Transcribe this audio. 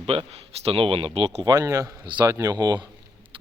Встановлено блокування заднього.